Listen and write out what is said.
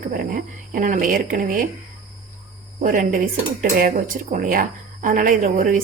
பாருங்கள். ஏன்னா நம்ம ஏற்கனவே ஒரு 2 விசில் விட்டு வேக வச்சுருக்கோம் இல்லையா, அதனால் இதில் ஒரு விசில்.